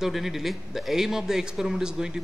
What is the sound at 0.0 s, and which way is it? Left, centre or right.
A man's voice, centre.